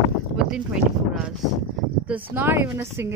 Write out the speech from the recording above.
within 24 hours. There's not even a single